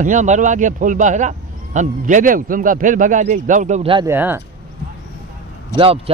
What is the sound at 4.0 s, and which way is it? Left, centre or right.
Speech, centre.